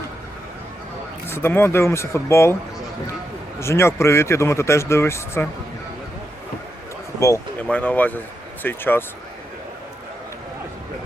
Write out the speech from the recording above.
Сидимо, дивимося футбол. Женьок, привіт, я думаю, ти теж дивишся це. Футбол, я маю на увазі цей час.